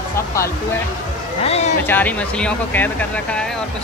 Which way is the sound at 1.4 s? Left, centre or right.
Left.